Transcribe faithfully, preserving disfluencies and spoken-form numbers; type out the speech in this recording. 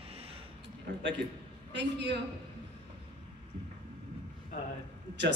All right, thank you. Thank you. Uh, Just.